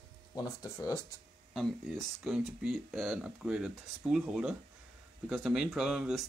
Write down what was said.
One of the first is going to be an upgraded spool holder, because the main problem with